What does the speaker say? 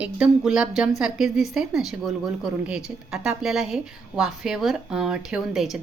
एकदम गुलाबजामसारखेच दिसत आहेत ना, असे गोल गोल करून घ्यायचे. आता आपल्याला हे वाफेवर ठेवून द्यायचे.